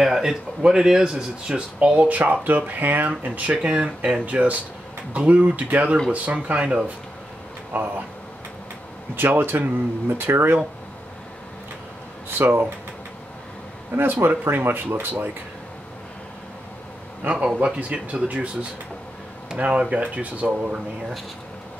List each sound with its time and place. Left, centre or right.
0.0 s a sound: centre
0.6 s speech: right
3.1 s speech: right
7.7 s speech: right
9.2 s speech: right
12.3 s speech: right
13.9 s speech: right
17.2 s speech: right